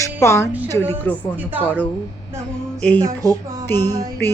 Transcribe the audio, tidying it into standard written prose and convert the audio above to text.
পুষ্পাঞ্জলি গ্রহণ করো। এই ভক্তি।